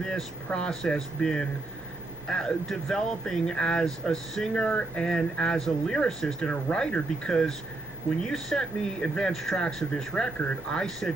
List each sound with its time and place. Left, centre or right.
0.0 s speech: centre
9.3 s speech: centre